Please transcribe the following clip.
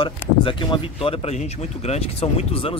Isso aqui é uma vitória pra gente muito grande, que são muitos anos.